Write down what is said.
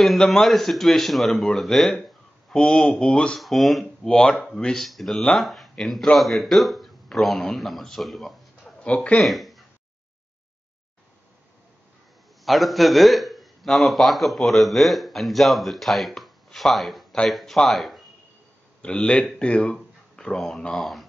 இந்த மாதிரி சுச்சுவேஷன் வரும்பொழுது who, whose, whom, what, which இதெல்லாம் இன்ட்ராகேட்டிவ் ப்ரோனவுன் நம்ம சொல்லுவோம். ஓகே, அடுத்தது நாம பார்க்க போறது அஞ்சாவது type 5 relative pronoun.